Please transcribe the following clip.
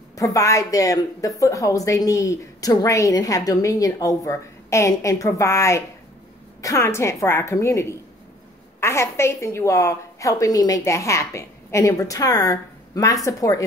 Provide them the footholds they need to reign and have dominion over and provide content for our community. I have faith in you all helping me make that happen. And in return, my support is